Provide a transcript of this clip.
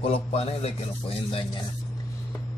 Con los paneles que nos pueden dañar.